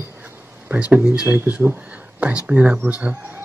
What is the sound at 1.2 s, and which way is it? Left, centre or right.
Speech, right.